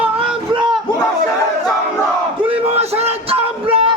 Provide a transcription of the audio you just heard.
আমরা গুলি বোমা চামড়া।